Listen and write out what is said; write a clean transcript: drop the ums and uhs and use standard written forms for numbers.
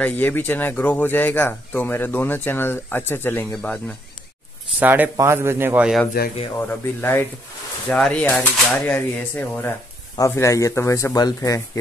ये भी channel grow हो जाएगा तो मेरे दोनों चैनल अच्छे चलेंगे बाद में। 5:30 बजने को आए अब जाके, और अभी लाइट जा रही आ रही जा रही आ रही ऐसे हो रहा है। और फिलहाल ये तो वैसे बल्ब है।